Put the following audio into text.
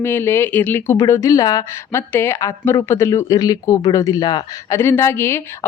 ಮೇಲೆ ಇರಲಿಕ್ಕೂ ಬಿಡೋದಿಲ್ಲ, ಮತ್ತು ಆತ್ಮರೂಪದಲ್ಲೂ ಇರಲಿಕ್ಕೂ ಬಿಡೋದಿಲ್ಲ. ಅದರಿಂದಾಗಿ.